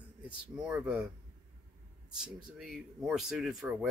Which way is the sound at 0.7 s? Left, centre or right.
Centre.